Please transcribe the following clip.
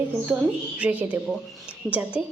কিন্তু আমি রেখে দেব, যাতে।